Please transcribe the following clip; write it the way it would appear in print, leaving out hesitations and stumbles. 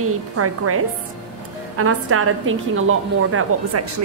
Progressed, and I started thinking a lot more about what was actually